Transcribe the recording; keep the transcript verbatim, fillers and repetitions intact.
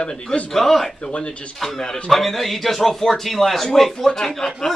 Good God. The one that just came out. I mean, he just wrote fourteen last week. I wrote fourteen.